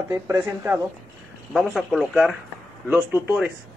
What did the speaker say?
Presentado, vamos a colocar los tutores.